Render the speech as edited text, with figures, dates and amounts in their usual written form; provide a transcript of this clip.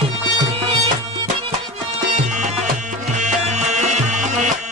(no speech)